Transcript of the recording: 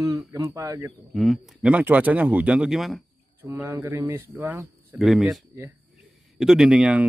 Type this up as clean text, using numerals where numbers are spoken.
Gempa gitu. Memang cuacanya hujan atau gimana? Cuma gerimis doang. Gerimis. Ya. Itu dinding yang